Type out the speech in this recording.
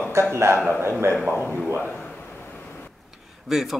Cách làm là phải mềm mỏng hiệu quả. Về phòng.